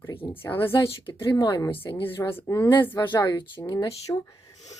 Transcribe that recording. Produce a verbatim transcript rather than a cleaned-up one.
Українці. Але, зайчики, тримаймося, не зважаючи ні на що.